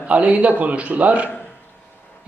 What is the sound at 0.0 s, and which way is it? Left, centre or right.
A man's voice, right.